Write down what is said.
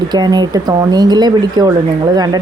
പിടിക്കാനായിട്ട് തോന്നിയെങ്കിലേ പിടിക്കുകയുള്ളൂ. നിങ്ങൾ കണ്ടിട്ട്.